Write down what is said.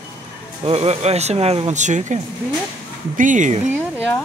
Wat is 'm eigelik aan 't zeuke? Beer. Beer? Beer, ja.